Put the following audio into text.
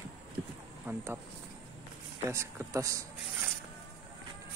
Mantap. Tes kertas.